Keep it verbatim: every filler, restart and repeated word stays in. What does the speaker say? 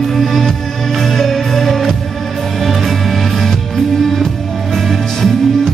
(no speech)